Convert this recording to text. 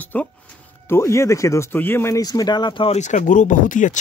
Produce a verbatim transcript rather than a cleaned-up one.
दोस्तों। तो ये देखिए दोस्तों, ये मैंने इसमें डाला था और इसका ग्रो बहुत ही अच्छा।